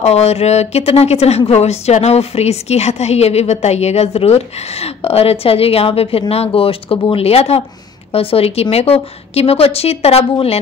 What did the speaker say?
और कितना कितना गोश्त जो है ना वो फ्रीज़ किया था ये भी बताइएगा ज़रूर। और अच्छा जी, यहाँ पे फिर ना गोश्त को भून लिया था, और सॉरी कीमे को अच्छी तरह भून लेना।